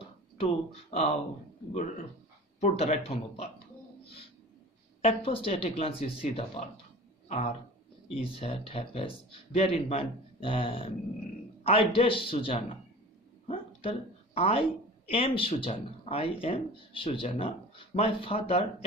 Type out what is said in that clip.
To put the right form of verb. At first, at a glance, you see the verb are, is, had, have, has. Bear in mind, I dash Susanna. Huh? I am Susanna. I am Susanna. My father.